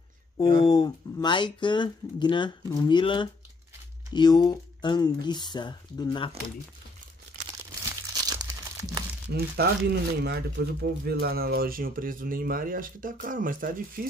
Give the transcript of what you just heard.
O Mike Gna do Milan e o Anguissa do Napoli. Não tá vindo o Neymar, depois o povo vê lá na lojinha o preço do Neymar e acha que tá caro, mas tá difícil.